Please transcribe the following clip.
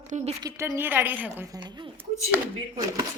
তুমি বিস্কিটটা নিয়ে দাঁড়িয়ে থাকো এখানে। হ্যাঁ, কুচি বের করে দিচ্ছি।